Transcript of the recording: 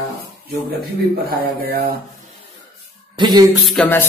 Geography भी पढ़ाया गया, फिजिक्स, केमिस्ट्री।